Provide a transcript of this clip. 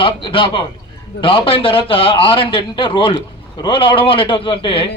Drop అవ్వాలి. Drop అయిన తర్వాత ఆర్ అంటే ఏంటంటే రోల్. రోల్ అవడం వల్ల ఏంటవుతుందంటే